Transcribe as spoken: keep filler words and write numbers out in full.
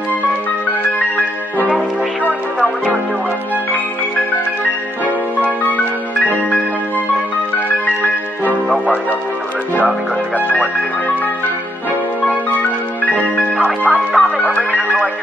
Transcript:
Dad, are you sure you know what you're doing? Nobody else can do this job because you got too much feeling. Stop it, Todd, stop it! Or maybe he doesn't like you.